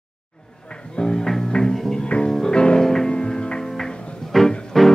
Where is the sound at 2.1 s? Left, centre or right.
Left.